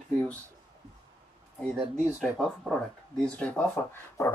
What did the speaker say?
Gives either these type of product, these type of product.